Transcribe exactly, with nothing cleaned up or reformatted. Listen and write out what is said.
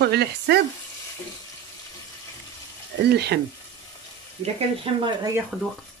على حساب اللحم، الا كان اللحم غياخذ وقت.